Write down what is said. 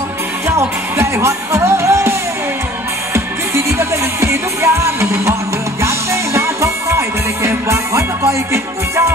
เจ้าได้ฮอตเอ้ย คิดที่ดีก็เป็นที่ทุกอย่างแต่ขอเธออยากได้นาทงน้อยเธอได้เก็บวางไว้มาก่อยกินกับเจ้า